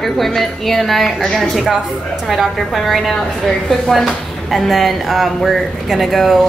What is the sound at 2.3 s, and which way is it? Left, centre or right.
Speech, centre.